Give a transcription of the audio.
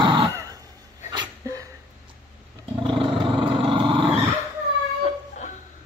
(no speech)